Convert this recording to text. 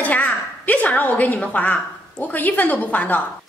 钱别想让我给你们还啊，我可一分都不还的。